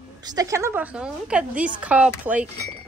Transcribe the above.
Stəkənə baxın. Look at this cup, like.